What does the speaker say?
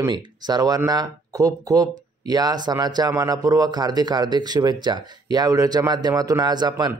सर्वांना खूप खूप या सणाच्या मनापूर्वक हार्दिक हार्दिक शुभेच्छा. या व्हिडिओच्या माध्यमातून आज आपण.